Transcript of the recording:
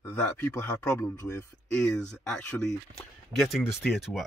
that people have problems with is actually getting the steer to work.